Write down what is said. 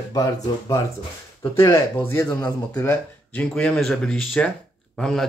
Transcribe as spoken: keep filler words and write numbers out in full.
Bardzo, bardzo. To tyle, bo zjedzą nas motyle. Dziękujemy, że byliście. Mam nadzieję,